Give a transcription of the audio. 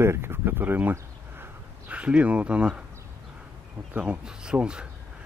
Церковь, в которой мы шли, ну вот она, вот там вот солнце.